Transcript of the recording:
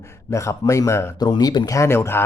นะครับไม่มาตรงนี้เป็นแค่แนวทาง